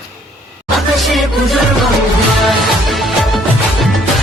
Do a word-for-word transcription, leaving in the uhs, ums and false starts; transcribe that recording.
আকাশে পুজোর গন্ধ।